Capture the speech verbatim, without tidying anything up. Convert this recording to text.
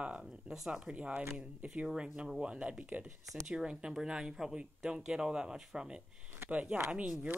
Um, that's not pretty high. I mean, if you were ranked number one, that'd be good. Since you're ranked number nine, you probably don't get all that much from it. But yeah, I mean, you're